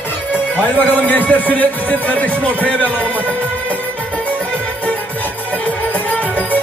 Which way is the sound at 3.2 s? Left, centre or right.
Left.